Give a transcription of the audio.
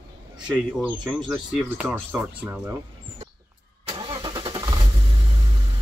Shady oil change. Let's see if the car starts now though.